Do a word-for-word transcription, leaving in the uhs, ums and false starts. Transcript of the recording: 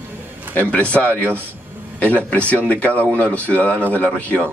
Empresarios, es la expresión de cada uno de los ciudadanos de la región.